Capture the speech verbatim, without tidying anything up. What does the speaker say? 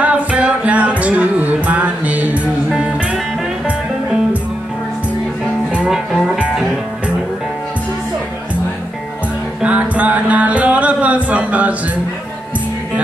I fell down to my knees. I cried, now Lord above for mercy.